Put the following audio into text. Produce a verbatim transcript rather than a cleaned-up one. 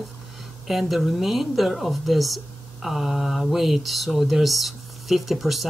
And the remainder of this uh, weight, so there's fifty percent.